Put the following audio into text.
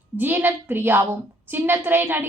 ஜீனத் பிரியாவும், சின்னத்திரை நடிகை.